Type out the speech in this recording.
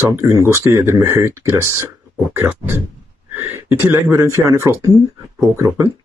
Samt unngå steder med høyt gress og kratt. I tillegg bør en fjerne flåtten på kroppen.